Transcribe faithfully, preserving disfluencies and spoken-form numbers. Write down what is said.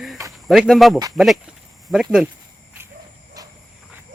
Balik doon, Babo. Balik. Balik doon.